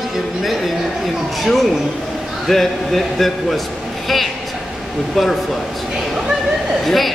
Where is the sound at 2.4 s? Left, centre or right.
Centre.